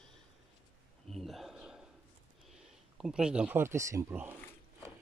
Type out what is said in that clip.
Da. Cum procedăm? Foarte simplu.